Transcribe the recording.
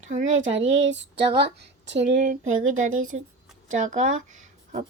천의 자리 숫자가 7, 백의 자리 숫자가.